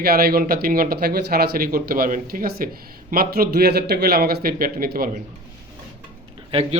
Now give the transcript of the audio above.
2.5 ঘন্টা 3 ঘন্টা থাকবে, ছাড়াছাড়ি করতে পারবেন, ঠিক আছে? মাত্র 2000 টাকা হলে আমার কাছ থেকে পেয়ারটা নিতে পারবেন। একজন।